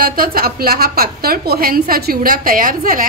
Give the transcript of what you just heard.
आपला हा पातळ पोह्यांचा चिवडा तयार झालाय.